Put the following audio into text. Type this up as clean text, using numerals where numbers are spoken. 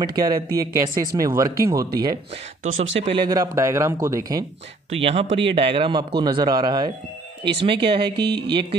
क्या रहती है, कैसे इसमें वर्किंग होती है। तो सबसे पहले अगर आप डायग्राम को देखें तो यहाँ पर ये डायग्राम आपको नज़र आ रहा है। इसमें क्या है कि एक